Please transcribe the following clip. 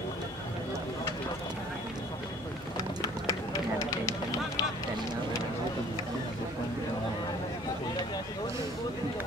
Tension नाही. त्यांना.